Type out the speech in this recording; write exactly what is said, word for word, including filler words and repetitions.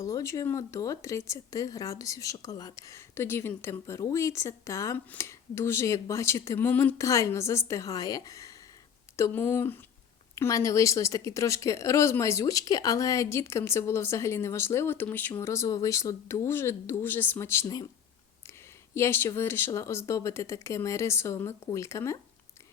Охолоджуємо до тридцяти градусів шоколад. Тоді він темперується та дуже, як бачите, моментально застигає. Тому в мене вийшло ось такі трошки розмазючки, але діткам це було взагалі не важливо, тому що морозиво вийшло дуже-дуже смачним. Я ще вирішила оздобити такими рисовими кульками.